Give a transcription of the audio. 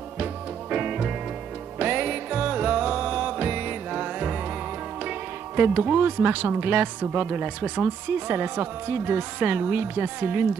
Make a lovely life. Tête Rose, marchand de glace au bord de la 66, à la sortie de Saint-Louis, bien c'est l'une de